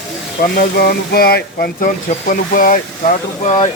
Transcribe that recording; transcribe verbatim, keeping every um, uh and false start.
पन्नास बावन्न रुपये, पंचावन्न छप्पन रुपये, साठ रुपये.